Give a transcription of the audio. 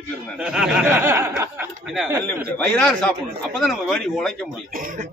என்ன அன்லிமிட்டட் வயிறார சாப்பிடணும், அப்பதான் நம்ம வேடி உழைக்க முடியும்.